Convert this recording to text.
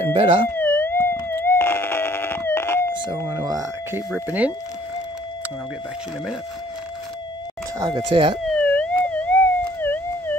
Getting better. So I'm going to keep ripping in, and I'll get back to you in a minute. Target's out.